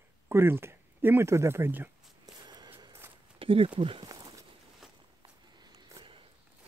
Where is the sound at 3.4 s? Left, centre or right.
Right.